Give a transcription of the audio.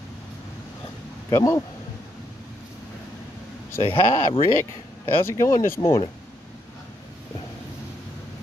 Come on. Say hi, Rick. How's it going this morning?